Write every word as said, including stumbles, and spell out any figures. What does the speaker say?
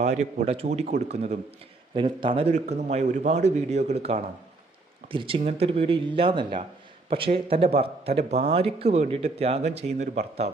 ഭാര്യ കുട ചൂടി കൊടുക്കുന്നതും അല്ലെങ്കിൽ തണലൊരുക്കുന്നതുമായ ഒരുപാട് വീഡിയോകൾ കാണാം. തിരിച്ചിങ്ങനത്തെ ഒരു വീഡിയോ ഇല്ലയെന്നല്ല, പക്ഷേ തന്റെ ഭർ തന്റെ ഭാര്യയ്ക്ക് വേണ്ടിയിട്ട് ത്യാഗം ചെയ്യുന്നൊരു ഭർത്താവ്.